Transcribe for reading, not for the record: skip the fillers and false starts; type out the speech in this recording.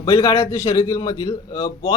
बैलगाड्या शर्यतीमधील बॉस.